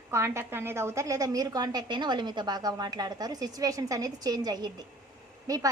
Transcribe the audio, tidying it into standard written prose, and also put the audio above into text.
Contact అనేది అవుతారు, లేదా మీరు కాంటాక్ట్ అయినా వాళ్ళు మీతో బాగా మాట్లాడతారు. సిచ్యువేషన్స్ అనేది చేంజ్ అయ్యిద్ది. మీ.